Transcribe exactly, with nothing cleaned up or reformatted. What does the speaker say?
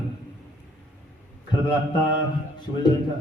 खरं तर आत्ता शिवाजीराजांच्या.